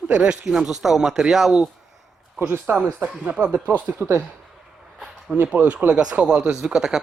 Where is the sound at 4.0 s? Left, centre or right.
Right.